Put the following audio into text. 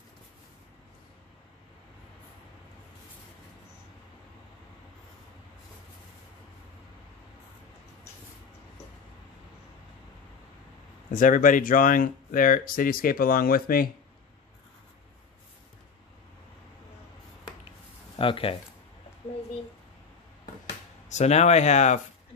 Is everybody drawing their cityscape along with me? Okay. Maybe. So now I have